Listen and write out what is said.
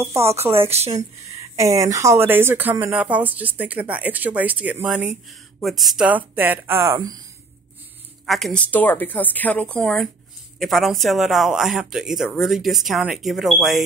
Fall collection and holidays are coming up. I was just thinking about extra ways to get money with stuff that I can store, because Kettlecorn, if I don't sell it all, I have to either really discount it, give it away,